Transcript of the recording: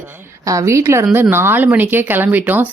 வீட்டில் இருந்து 4 மணிக்கே கிளம்பிட்டோம்.